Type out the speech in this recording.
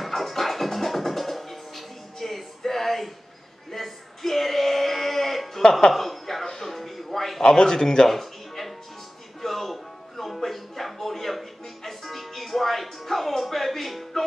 It's DJ Stay. Let's get it. 아버지 등장. HEMG Studio, Phnom Penh, Cambodia with me STEY. Come on, baby. Don't.